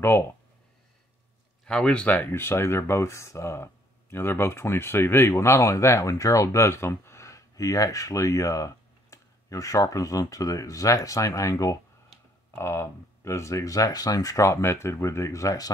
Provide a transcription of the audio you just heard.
Dull. How is that, you say? They're both, you know, they're both 20 CV. Well, not only that, when Gerald does them, he actually, you know, sharpens them to the exact same angle, does the exact same strop method with the exact same